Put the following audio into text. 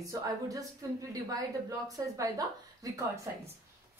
So I would just simply divide the block size by the record size.